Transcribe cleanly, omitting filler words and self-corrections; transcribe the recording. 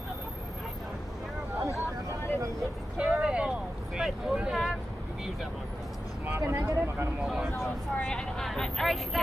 Terrible. But you have. You can use that one. Can I get a I got them all lined up. Sorry, all right.